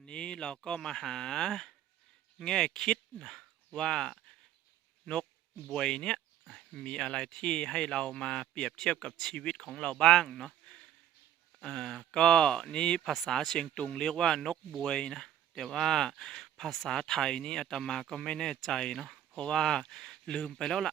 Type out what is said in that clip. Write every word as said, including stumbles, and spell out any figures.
นี้เราก็มาหา แง่คิดนะว่านกบวยเนี่ย มีอะไรที่ให้เรามาเปรียบเทียบกับชีวิตของเราบ้างเนาะ อ่าก็นี่ภาษาเชียงตุงเรียกว่านกบวยนะแต่ว่าภาษาไทยนี่อาตมาก็ไม่แน่ใจเนาะเพราะว่าลืมไปแล้วล่ะ